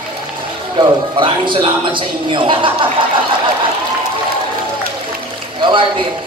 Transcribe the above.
Go. Maraming salamat sa inyo. Go, Martin.